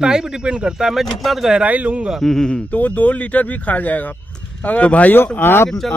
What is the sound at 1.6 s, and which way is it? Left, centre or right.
Speech, right.